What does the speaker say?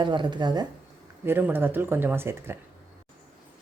வர்றதுக்காக வெறும் மிளகாத்தூள் கொஞ்சமாக சேர்த்துக்கிறேன்.